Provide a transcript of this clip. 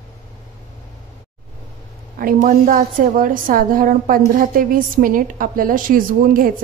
आणि मंद आचेवर साधारण 15 ते 20 मिनिट आपल्याला शिजवून घ्यायचे.